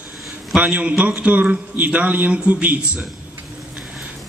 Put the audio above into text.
Panią doktor Idalię Kubicę.